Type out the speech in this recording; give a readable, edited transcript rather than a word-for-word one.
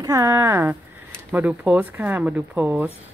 ค่ะ มาดูโพสต์ค่ะ มาดูโพสต์